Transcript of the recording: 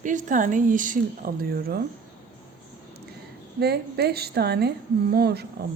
Bir tane yeşil alıyorum ve 5 tane mor alıyorum.